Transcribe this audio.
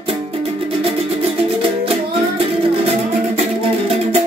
(no speech)